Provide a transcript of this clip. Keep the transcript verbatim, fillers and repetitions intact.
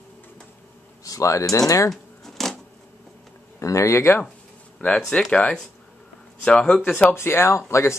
Slide it in there, and there you go. That's it, guys. So I hope this helps you out. Like I said,